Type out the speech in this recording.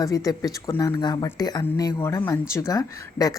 అవి తెప్పించుకున్నాను కాబట్టి అన్నీ కూడా మంచిగా.